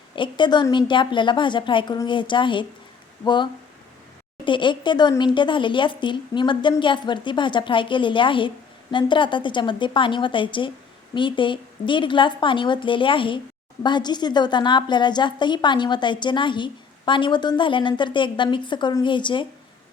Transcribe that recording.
1 ते 2 मिनिटे आपल्याला भाज्या फ्राय करून घ्यायच्या आहेत व इथे 1 ते 2 मिनिटे झालेली असतील. मी मध्यम गॅसवरती भाज्या फ्राय केलेल्या आहेत. नंतर आता त्याच्यामध्ये पाणी वतायचे. मी इथे 1.5 ग्लास पाणी वतलेले आहे. भाजी शिजवताना आपल्याला जास्तही पाणी वतायचे नाही. पाणी वतून झाल्यानंतर ते एकदा मिक्स करून घ्यायचे.